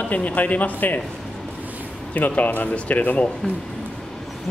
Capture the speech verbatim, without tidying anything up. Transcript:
県に入りまして紀の川なんですけれども、うん。